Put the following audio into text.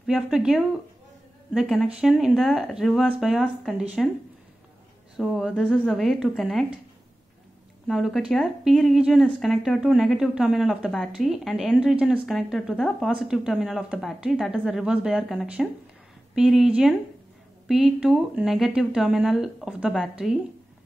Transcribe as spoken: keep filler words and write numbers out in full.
We have to give the connection in the reverse bias condition. So this is the way to connect. Now look at here, P region is connected to negative terminal of the battery and N region is connected to the positive terminal of the battery. That is the reverse bias connection. P region, P to negative terminal of the battery.